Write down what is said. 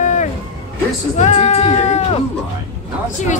This is the TTA Blue Line. She was